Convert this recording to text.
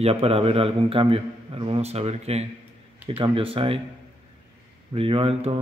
Ya para ver algún cambio. Ahora vamos a ver qué cambios hay. Brillo alto.